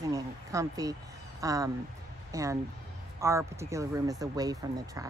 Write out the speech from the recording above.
And comfy. And our particular room is away from the trash.